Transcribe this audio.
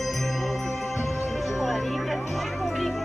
Școlării, și public.